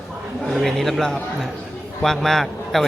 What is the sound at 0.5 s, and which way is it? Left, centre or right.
A man's voice, centre.